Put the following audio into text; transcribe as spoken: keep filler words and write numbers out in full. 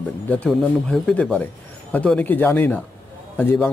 যাতে অন্যান্য ভাইও পেতে পারে। হয়তো অনেকে জানেই না যে।